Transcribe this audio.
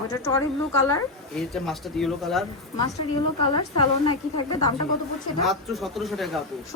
এটা টরি blue colour. এইটা mustard yellow colour. Mustard yellow colour, salwar একই থাকবে। দামটা কত পড়ছে এটা? মাত্র 1700 টাকা আপু।